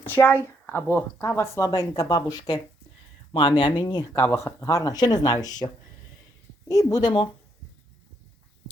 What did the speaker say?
Чай або кава слабенька бабушки, мамі, а мені кава гарна, ще не знаю що. І будемо.